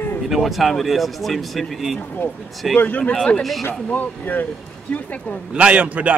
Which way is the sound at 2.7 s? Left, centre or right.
Left.